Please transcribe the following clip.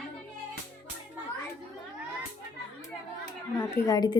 মাকে গাড়িতে।